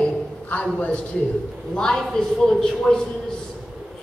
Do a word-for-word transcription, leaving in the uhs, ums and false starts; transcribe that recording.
I was too. Life is full of choices.